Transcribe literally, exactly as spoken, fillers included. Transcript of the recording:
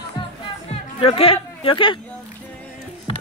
You okay? You okay?